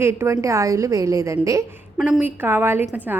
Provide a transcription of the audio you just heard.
ఎటువంటి ఆయిల్ వేయలేదండి. మనం మీకు కావాలి కొంచెం.